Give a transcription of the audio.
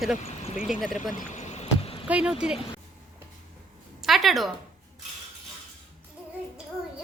ಚಲೋ, ಬಿಲ್ಡಿಂಗ್ ಹತ್ರ ಬಂದೆ. ಕೈ ನೋವ್ತಿದೆ. ಆಟಾಡು.